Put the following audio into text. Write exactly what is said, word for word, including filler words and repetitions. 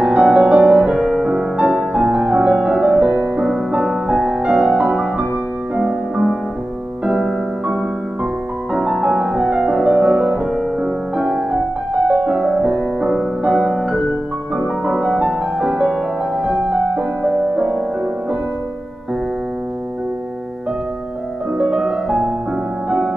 (no speech)